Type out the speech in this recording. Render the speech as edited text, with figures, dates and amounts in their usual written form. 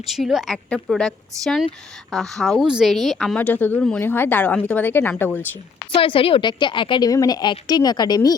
ছিল একটা প্রোডাকশান হাউসেরই, আমার যতদূর মনে হয়। দাঁড়াও, আমি তোমাদেরকে নামটা বলছি। সরি, ওটা একটা একাডেমি, মানে অ্যাক্টিং একাডেমি।